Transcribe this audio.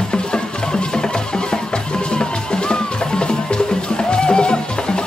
(no speech)